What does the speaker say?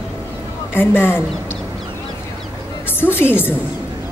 And man. Sufism.